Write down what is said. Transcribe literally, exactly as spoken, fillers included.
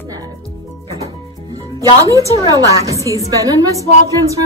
No. Y'all need to relax. He's been in Miss Waldron's room.